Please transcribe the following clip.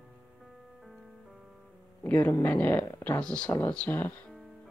Görün məni razı salacaq.